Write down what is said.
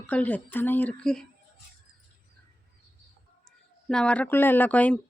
பூக்கள் எத்தனை இருக்குது. நான் வரக்குள்ளே எல்லா காயும்.